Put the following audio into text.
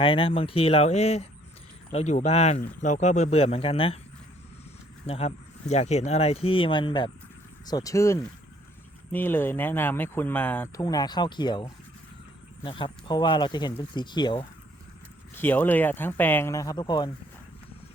นะ บางทีเราเอ๊ะ เราอยู่บ้านเราก็เบื่อเบื่อเหมือนกัน นะครับ อยากเห็นอะไรที่มันแบบ สดชื่น นี่เลยแนะนำให้คุณมาทุ่งนาข้าวเขียว นะครับ เพราะว่าเราจะเห็นเป็นสีเขียว เขียวเลยอะทั้งแปลงนะครับทุกคน